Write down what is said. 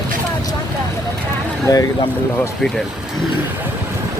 இந்த இருக்குது தம்புள்ள ஹாஸ்பிட்டல்.